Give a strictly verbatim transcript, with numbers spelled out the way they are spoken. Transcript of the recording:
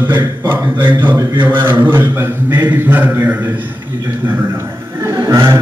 Big fucking thing tells me be aware of moose, but maybe it's not a bear. That you just never know. All right?